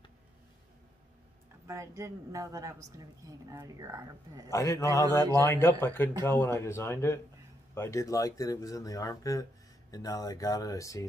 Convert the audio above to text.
But I didn't know that I was going to be hanging out of your armpit. I didn't know how that lined up. I couldn't tell when I designed it. But I did like that it was in the armpit. And now that I got it, I see.